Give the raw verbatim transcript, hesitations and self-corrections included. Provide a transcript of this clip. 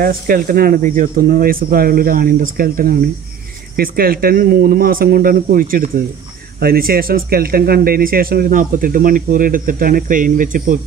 സ്കെൽട്ടനാണിത്. ഇരുപത്തൊന്ന് വയസ്സ് പ്രായമുള്ള ഒരു ആണിന്റെ സ്കെൽട്ടനാണ്. ഈ സ്കെൽട്ടൻ മൂന്ന് മാസം കൊണ്ടാണ് കുഴിച്ചെടുത്തത്. അതിനുശേഷം സ്കെൽട്ടൻ കണ്ടതിന് ശേഷം ഒരു നാൽപ്പത്തെട്ട് മണിക്കൂർ എടുത്തിട്ടാണ് ക്രെയിൻ വെച്ച് പൊക്കി.